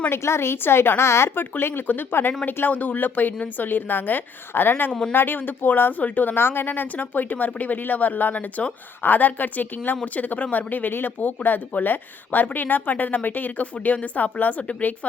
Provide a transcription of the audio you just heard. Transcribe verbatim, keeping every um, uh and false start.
மணிக்கெலாம் ரீச் ஆகிட்டோம். ஆனால் ஏர்போர்ட்குள்ளே எங்களுக்கு வந்து பன்னெண்டு மணிக்கெலாம் வந்து உள்ளே போயிடணும்னு சொல்லியிருந்தாங்க. அதனால் நாங்கள் முன்னாடியே வந்து போகலாம்னு சொல்லிட்டு வந்தோம். நாங்கள் என்ன நினச்சோன்னா போயிட்டு மறுபடியும் வெளியில் வரலாம்னு நினச்சோம். ஆதார் கார்டு செக்கிங்லாம் முடிச்சதுக்கப்புறம் மறுபடியும் வெளியில் போகக்கூடாது போல். மறுபடியும் என்ன பண்ணுறது, நம்மகிட்ட இருக்க ஃபுட்டே வந்து சாப்பிட்லாம் சொல்லிட்டு பிரேக்ஃபாஸ்ட்.